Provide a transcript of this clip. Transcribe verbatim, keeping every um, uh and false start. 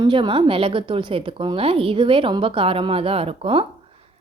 கொஞ்சமாக மிளகுத்தூள் சேர்த்துக்கோங்க. இதுவே ரொம்ப காரமாக தான் இருக்கும்.